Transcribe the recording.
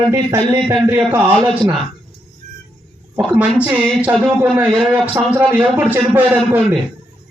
తల్లి తండ్రి యొక్క ఆలోచన. ఒక మంచి చదువుకున్న 21 సంవత్సరాల యువకుడు చనిపోయాడు అనుకోండి.